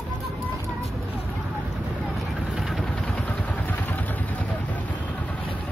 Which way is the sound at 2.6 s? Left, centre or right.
Centre.